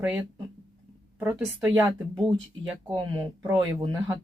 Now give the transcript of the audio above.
Протистояти будь-якому прояву негативу.